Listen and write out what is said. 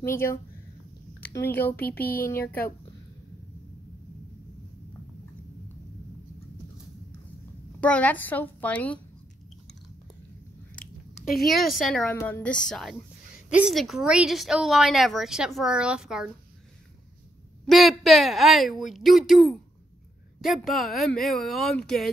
Me go pee pee in your coat. Bro, that's so funny. If you're the center, I'm on this side. This is the greatest O-line ever, except for our left guard. I would do do.